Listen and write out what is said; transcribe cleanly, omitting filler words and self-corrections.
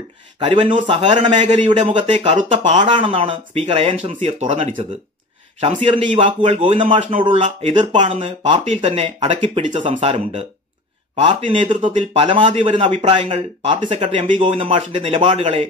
കരുവന്നൂർ സഹകരണ മേഖലയുടെ മുഖത്തെ കറുത്ത പാടാണെന്നാണ് സ്പീക്കർ AN Shamseer തുറന്നടിച്ചത്. ഷംസീറിന്റെ ഈ വാക്കുകൾ ഗോവിന്ദൻ മാഷിനോടുള്ള എതിർപ്പാണെന്ന് പാർട്ടിയിൽ തന്നെ അടക്കിപ്പിടിച്ച സംസാരമുണ്ട്. പാർട്ടി നേതൃത്വത്തിൽ പലമാതിരി വരുന്ന അഭിപ്രായങ്ങൾ party secretary MV Govindan മാഷിന്റെ നിലപാടുകളെ